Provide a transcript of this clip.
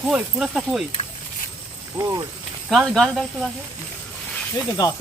কই পুরস্কার কই? গাছ গাছ দেখ তো, গাছে। এই তো গাছ।